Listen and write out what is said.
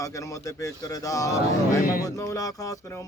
পাকের মধ্যে পেশ করে দাও। আয় মাবুদ মাওলা, খাস করে।